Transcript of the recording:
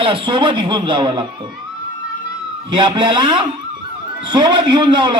सोबत घेऊन जावं लागतं. हे आपल्याला सोबत घेऊन जावं.